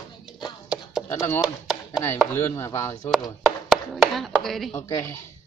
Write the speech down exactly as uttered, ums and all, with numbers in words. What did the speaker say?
Rất là ngon. Cái này lươn mà vào thì thôi rồi. Rồi nhá, ok đi. Ok.